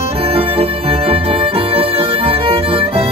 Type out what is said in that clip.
(no speech)